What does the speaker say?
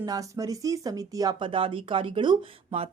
ಸ್ಮರಿಸಿ ಸಮಿತಿಯ ಪದಾಧಿಕಾರಿಗಳು.